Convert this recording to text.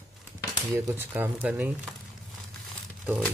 ये कुछ काम का नहीं। तो।